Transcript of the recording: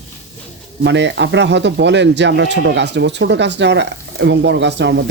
মানে আপনারা হয়তো বলেন যে আমরা ছোট গাছ নেব, ছোট গাছ নেওয়ার এবং বড় গাছ নেওয়ার মধ্যে।